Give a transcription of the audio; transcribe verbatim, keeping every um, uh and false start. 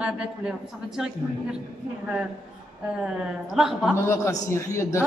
الغابات ولا ça veut dire يكون فيه آه، رغبة. المواقع السياحية.